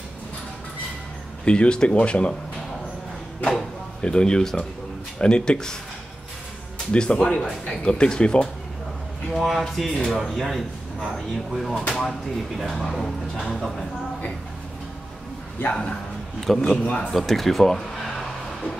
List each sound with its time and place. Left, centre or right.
1.4 s speech: left
4.0 s speech: centre
6.9 s speech: left
9.3 s speech: centre
16.3 s speech: centre
16.8 s speech: left
17.3 s speech: centre